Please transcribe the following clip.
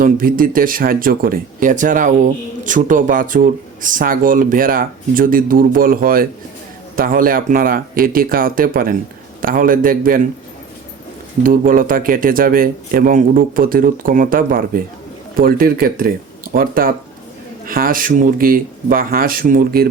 বৃদ্ধিতে সাহায্য করে। এছাড়াও ছোটো বাছুর, ছাগল, ভেড়া যদি দুর্বল হয় তাহলে আপনারা এটি খাওয়াতে পারেন, তাহলে দেখবেন দুর্বলতা কেটে যাবে এবং রোগ প্রতিরোধ ক্ষমতা বাড়বে। পোলট্রির ক্ষেত্রে অর্থাৎ হাঁস মুরগি বা হাঁস মুরগির।